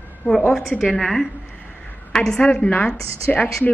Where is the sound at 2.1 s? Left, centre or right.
Centre.